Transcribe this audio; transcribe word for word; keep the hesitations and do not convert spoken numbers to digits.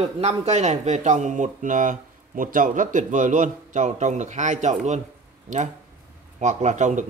Được năm cây này về trồng một một chậu rất tuyệt vời luôn, chậu trồng được hai chậu luôn nhá, hoặc là trồng được.